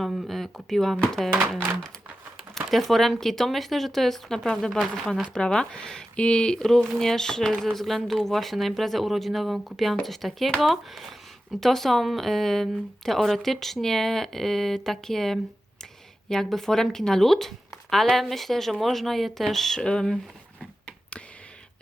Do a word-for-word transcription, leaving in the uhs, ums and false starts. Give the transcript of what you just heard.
Kupiłam te, te foremki, to myślę, że to jest naprawdę bardzo fajna sprawa. I również ze względu właśnie na imprezę urodzinową kupiłam coś takiego. To są teoretycznie takie jakby foremki na lód, ale myślę, że można je też